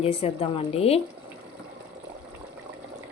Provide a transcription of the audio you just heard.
చేసేద్దామండి.